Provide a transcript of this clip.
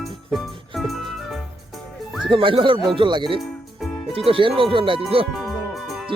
তুই তো মাইমালের বংশ লাগে রে, তুই তো সেন বংশ না, তুই তো।